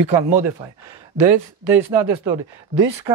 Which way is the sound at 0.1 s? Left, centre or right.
Right.